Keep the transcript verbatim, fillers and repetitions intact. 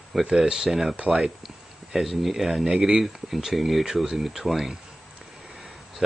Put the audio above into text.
with a center plate as a negative and two neutrals in between. So.